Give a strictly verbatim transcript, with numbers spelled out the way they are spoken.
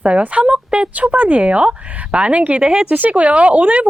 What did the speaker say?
삼억대 초반이에요. 많은 기대해 주시고요. 오늘.